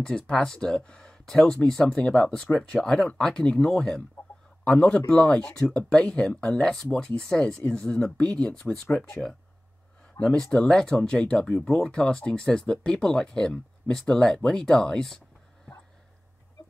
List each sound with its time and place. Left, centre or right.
0.0 s speech: centre
10.2 s speech: left
10.5 s speech: centre